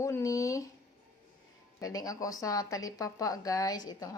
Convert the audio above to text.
Uni. Galing ako sa talipapa, guys. Itong